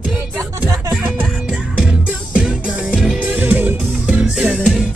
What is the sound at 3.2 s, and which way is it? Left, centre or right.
Music, right.